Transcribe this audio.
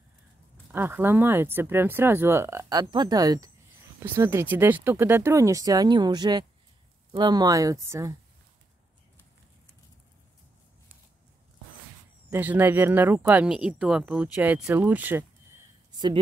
Ах, ломаются, прям сразу отпадают. Посмотрите, даже только дотронешься, они уже ломаются. Даже, наверное, руками и то получается лучше собирать.